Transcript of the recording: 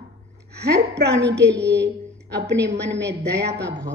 हर प्राणी के लिए अपने मन में दया का भाव।